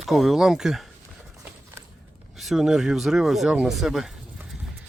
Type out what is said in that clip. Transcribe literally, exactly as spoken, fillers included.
Уламки. Всю енергію взрыва взяв на себе.